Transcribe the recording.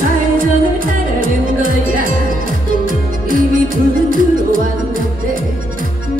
좌회전을 하라는 거야. 이미 불은 들어왔는데.